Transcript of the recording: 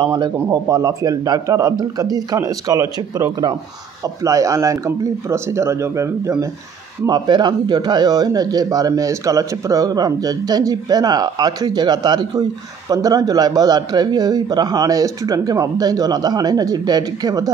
Alaikum, hope all of you. Doctor Abdul Qadeer Khan scholarship program apply online complete procedure اڄوڪي video ۾ مان پهريان video ٺاهيو هن جي باري ۾ اسڪالرشپ پروگرام جي، جنهن جي پهريان آخري جيڪا تاريخ هئي 15 جولاء 2023 هئي، پر هاڻي اسٽوڊنٽ کي مان ٻڌائيندو هلان ته هاڻي هن جي ڊيٽ کي وڌائي.